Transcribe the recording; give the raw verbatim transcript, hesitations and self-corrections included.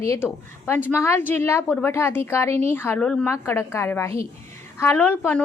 તો પંચમહાલ જિલ્લા પુરવઠા અધિકારીની હાલોલમાં કડક કાર્યવાહી. હાલોલ પનો.